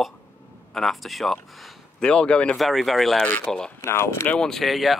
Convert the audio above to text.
And after shot. They are going a very, very leery colour. Now, no one's here yet.